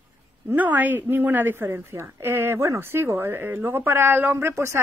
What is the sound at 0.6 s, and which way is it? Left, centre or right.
Speech, right.